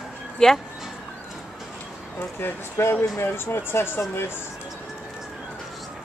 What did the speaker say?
Yeah. Okay, just bear with me. I just want to test on this.